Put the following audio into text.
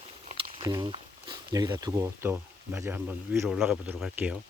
그냥 여기다 두고 또 마저 한번 위로 올라가 보도록 할게요.